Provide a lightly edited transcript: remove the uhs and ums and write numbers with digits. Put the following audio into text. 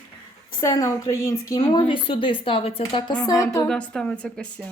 Все на українській мові. Сюди ставиться та касета. Ага, туди ставиться касета.